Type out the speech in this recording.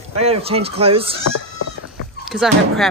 I gotta change clothes because I have crap.